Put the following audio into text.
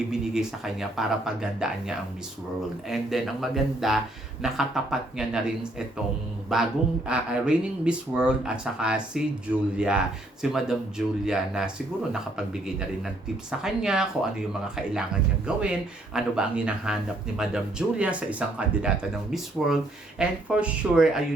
Ibinigay sa kanya para paghandaan niya ang Miss World. And then, ang maganda, nakatapat niya na rin itong bagong reigning Miss World at saka si Julia, si Madam Julia, na siguro nakapagbigay na rin ng tips sa kanya kung ano yung mga kailangan niyang gawin, ano ba ang hinahanap ni Madam Julia sa isang kandidata ng Miss World. And for sure, ayun.